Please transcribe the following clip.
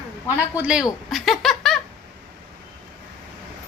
ಒಣ ಕೂದಲೇ ಇವು.